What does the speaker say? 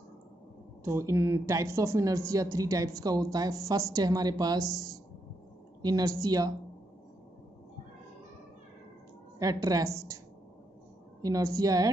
तो इन types of inertia 3 types का होता है। फर्स्ट है हमारे पास inertia at rest, inertia.